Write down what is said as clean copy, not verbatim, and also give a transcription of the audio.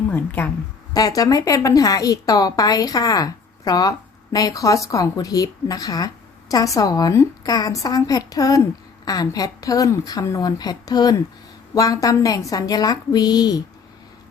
เหมือนกัน แต่จะไม่เป็นปัญหาอีกต่อไปค่ะ เพราะในคอร์สของครูทิพย์นะคะ จะสอนการสร้าง pattern อ่าน pattern คำนวณ pattern วางตำแหน่งสัญลักษณ์ V